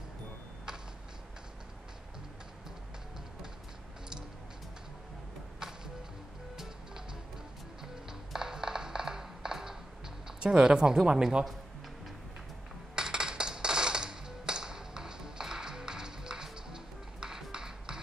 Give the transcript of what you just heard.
Chắc là ở trong phòng trước mặt mình thôi.